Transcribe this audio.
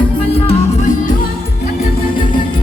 มันหลอกมันลวง